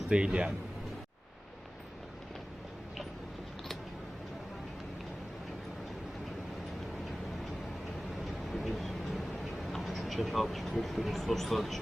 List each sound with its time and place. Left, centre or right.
0.1 s speech: centre
8.4 s vehicle: centre
9.7 s speech: centre